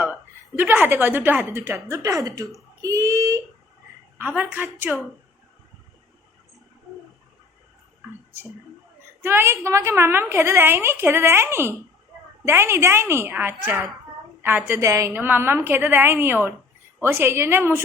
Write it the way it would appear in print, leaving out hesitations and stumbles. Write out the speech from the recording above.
দুটো হাতে কর, দুটো হাতে, দুটো হাতে, দুটো হাতে, দুটো। কি আবার খাচ্ছ? আচ্ছা, তোমাকে মামাম খেতে দেয়নি? খেতে দেয়নি? দেয়নি, দেয়নি। আচ্ছা আচ্ছা, দেয়নি, মাম্মাম খেতে দেয়নি ওর, ও সেই জন্য।